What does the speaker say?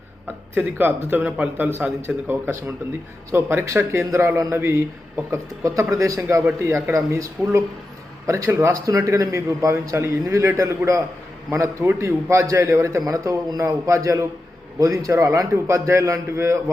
అత్యధిక అద్భుతమైన ఫలితాలు సాధించేందుకు అవకాశం ఉంటుంది. సో పరీక్షా కేంద్రాలు అన్నవి ఒక కొత్త ప్రదేశం కాబట్టి అక్కడ మీ స్కూల్లో పరీక్షలు రాస్తున్నట్టుగానే మీరు భావించాలి. ఇన్విజిలేటర్లు కూడా మన తోటి ఉపాధ్యాయులు ఎవరైతే మనతో ఉన్న ఉపాధ్యాయులు బోధించారో అలాంటి ఉపాధ్యాయులు లాంటి.